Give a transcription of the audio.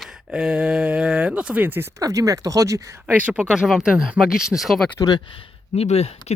No co więcej, sprawdzimy, jak to chodzi, a jeszcze pokażę Wam ten magiczny schowek, który niby